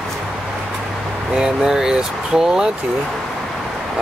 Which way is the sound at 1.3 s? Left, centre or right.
Centre.